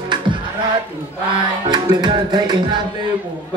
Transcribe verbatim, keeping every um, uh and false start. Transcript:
Aratu bai. Ne ka kai ina.